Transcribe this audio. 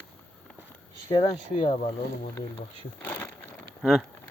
İşte lan şu yağ balı oğlum, o değil bak şu. Heh.